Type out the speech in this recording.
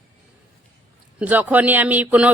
যখনই আমি কোনো